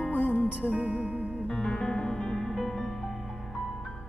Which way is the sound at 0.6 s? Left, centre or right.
Right.